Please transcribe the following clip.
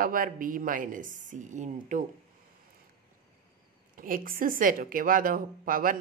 Power b minus c into xz, ஓகேவா? அதை power.